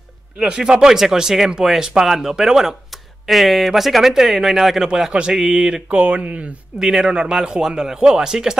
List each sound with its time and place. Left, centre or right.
0.4 s a man's voice: centre
3.3 s a man's voice: centre
5.1 s a man's voice: right
5.9 s speech: right
6.8 s a man's voice: centre